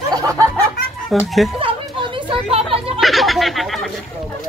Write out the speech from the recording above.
Okay. Sabi po ni Sir, Papa niya kayo.